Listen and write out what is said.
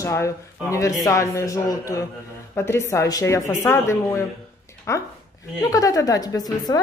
Универсальную, желтую. Да. Потрясающая. Я фасады мою. А? Ну, когда-то, да, тебе высылаю.